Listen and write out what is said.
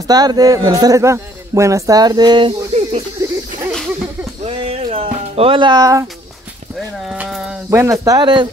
Tardes, buenas tardes, va. Buenas tardes. Hola. Buenas. Buenas tardes.